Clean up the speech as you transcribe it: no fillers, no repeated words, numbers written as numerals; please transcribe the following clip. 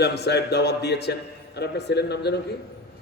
সাহেব দাওয়াত দিয়েছেন। আর আপনার ছেলের নাম যেন কি?